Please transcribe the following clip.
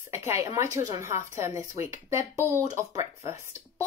Okay, and my children on half term this week. They're bored of breakfast.